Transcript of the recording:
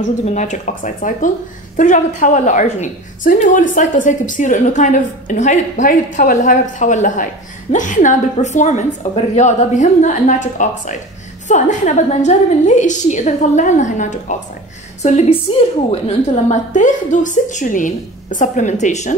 موجودة بال nitric oxide cycle، ترجع بتتحول ل arginine. So هن هول ال cycles هيك بصيروا انه kind of انه هاي بتتحول لهاي، بتتحول لهاي. نحن بال performance أو بالرياضة بيهمنا ال nitric oxide، فنحن بدنا نجرب نلاقي شيء يقدر يطلع لنا هاي ال nitric oxide. So اللي بيصير هو انه أنتم لما تاخذوا citrulline supplementation.